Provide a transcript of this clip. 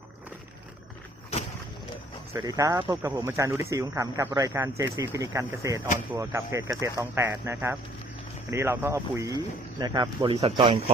สวัสดีครับพบกับผมอาจารย์นุริศรีวงศ์ขำกับรายการ JC คลินิกการเกษตรออนทัวร์กับเพจเกษตรตอง8นะครับ วันนี้เราก็เอาปุ๋ยนะครับบริษัทจอยค